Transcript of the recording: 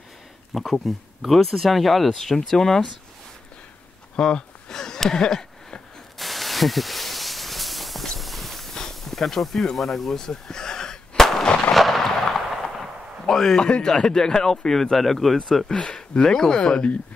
Mal gucken. Größe ist ja nicht alles, stimmt's, Jonas? Ha. Ich kann schon viel mit meiner Größe. Oi. Alter, der kann auch viel mit seiner Größe. Lecko, Junge. Funny.